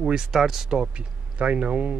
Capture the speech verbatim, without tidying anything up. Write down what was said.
O start stop, tá? E não.